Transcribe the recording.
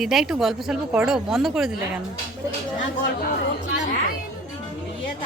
দিদা একটু গল্প সল্প করো, বন্ধ করে দিলে কেন? গল্প করছিলাম।